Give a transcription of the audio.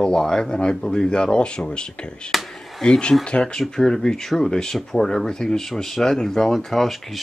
Alive, and I believe that also is the case. Ancient texts appear to be true. They support everything that was said, and Valenkovsky